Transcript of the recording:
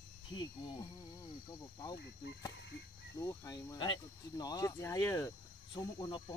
Thij kuv. Koj puas paub kuv tus hlub hais mas koj tsis hnov. Tsis hais, txhob muab ua no pom.